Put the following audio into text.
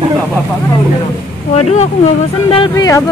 Waduh, aku nggak bawa sendal, Pi. Apa?